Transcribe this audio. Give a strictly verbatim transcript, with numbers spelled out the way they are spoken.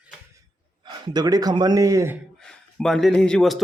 दगडी खांबांनी बांधलेली ही जी वस्तू.